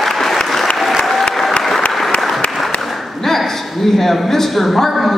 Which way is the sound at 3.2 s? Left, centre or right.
Centre.